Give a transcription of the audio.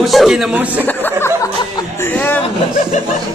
Kinamos.